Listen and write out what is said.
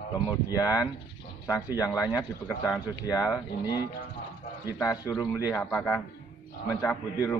Kemudian sanksi yang lainnya di pekerjaan sosial ini kita suruh melihat apakah mencabuti.